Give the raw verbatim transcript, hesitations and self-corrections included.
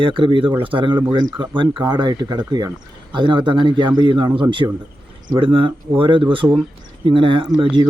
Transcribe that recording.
Acre വീതമുള്ള സ്ഥലങ്ങൾ മുഴുവൻ വൻ കാടായിട്ട് കിടക്കുകയാണ്. അതിനകത്ത് അങ്ങനെ ക്യാമ്പ് ചെയ്യുന്നതാണോ സംശയമുണ്ട്. ഇവിടുന്ന് ഓരോ ദിവസവും ഇങ്ങനെ ജീവി.